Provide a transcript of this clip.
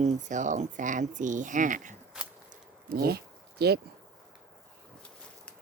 1 2 3 4 5 เนี่ย เจ็ด